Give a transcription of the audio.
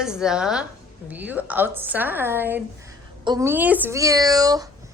This is the view outside. Umi's view.